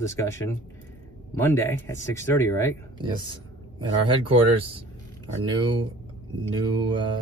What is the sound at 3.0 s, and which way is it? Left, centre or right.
Speech, centre.